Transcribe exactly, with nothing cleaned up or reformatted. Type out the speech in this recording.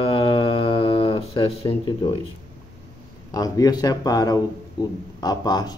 sessenta e dois. A via separa o, o, a parte.